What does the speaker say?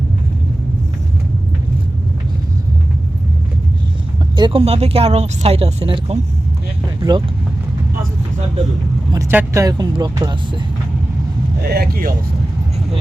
এরকম ভাবে কি আরো সাইট আছে না এরকম ব্লক? আছে তো চারটা। মানে চারটা এরকম ব্লক করা আছে। একই অবস্থা।